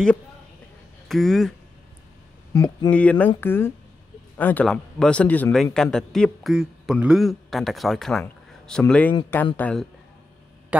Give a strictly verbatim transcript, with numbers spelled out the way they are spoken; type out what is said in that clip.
បគឺមុខងារហ្នឹងគឺអើច្រឡំបើសិនជាសំឡេងកាន់តែទាបគឺពន្លឺកាន់តែខ្សោយខ្លាំងសំឡេងកាន់តែ។